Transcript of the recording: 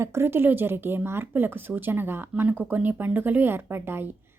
ప్రకృతిలో జరిగే మార్పులకు సూచనగా మనకు కొన్ని పండుగలు ఏర్పడ్డాయి.